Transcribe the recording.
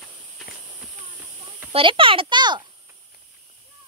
अरे पाडतो.